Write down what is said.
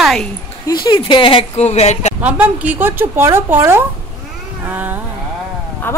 দেখো বেটা, মাম্মাম কি করছো? পড়ো পড়ো। আবার।